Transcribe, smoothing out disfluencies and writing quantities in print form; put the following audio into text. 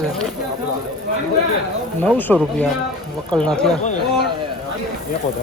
900 રૂપિયા વકલના થયા.